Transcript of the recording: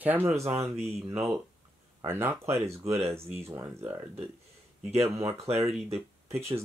Cameras on the Note are not quite as good as these ones are. You get more clarity. The pictures